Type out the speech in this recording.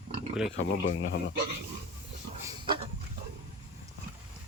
ก็เลยเข้ามาเบิ่งนะครับเนาะ